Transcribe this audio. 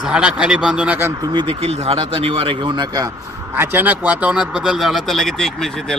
झाडाखाली बांधू नका आणि तुम्ही देखील झाडाचा निवारा घेऊ नका. अचानक वातावरणात बदल झाला तर लगेच एक मेसेज.